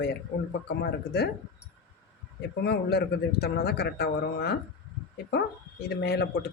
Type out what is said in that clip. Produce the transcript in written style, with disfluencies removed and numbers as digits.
Wire உள் பக்கமாக இருக்குது. எப்போவுமே உள்ளே இருக்கிறது எடுத்தோம்னா தான் கரெக்டாக வருங்க. இப்போ இது மேலே போட்டு.